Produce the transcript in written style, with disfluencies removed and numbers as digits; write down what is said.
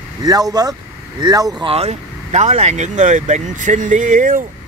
Lâu bớt, lâu khỏi. Đó là những người bệnh sinh lý yếu.